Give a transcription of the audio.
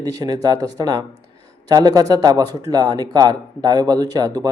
दिशेने जात असताना चालकाचा ताबा सुटला आणि कार डाव्या बाजूच्या.